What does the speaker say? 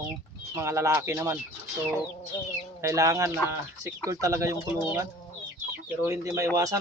Mga lalaki naman. So kailangan na secure talaga yung kulungan. Pero hindi maiwasan.